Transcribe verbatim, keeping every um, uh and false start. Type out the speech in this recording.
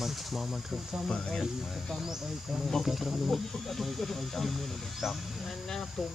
មកមកមក មកពីក្រុម ណាទុំ។